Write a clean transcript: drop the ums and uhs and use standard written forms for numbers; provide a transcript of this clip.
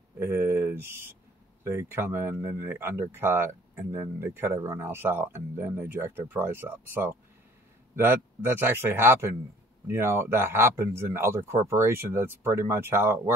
Is they come in and they undercut, and then they cut everyone else out, and then they jack their price up. So that's actually happened. You know, that happens in other corporations. That's pretty much how it works.